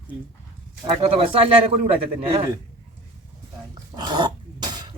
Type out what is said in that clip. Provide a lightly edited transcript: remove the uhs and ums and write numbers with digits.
আর কথা ভাই, চাইলে হারে কোটি উড়াইতে না। এই যে।